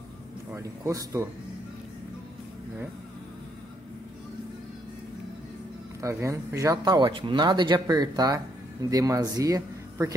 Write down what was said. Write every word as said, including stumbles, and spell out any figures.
Olha, encostou, né? Tá vendo? Já tá ótimo. Nada de apertar em demasia, porque